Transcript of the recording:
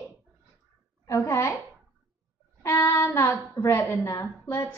Okay. And not red enough. Let's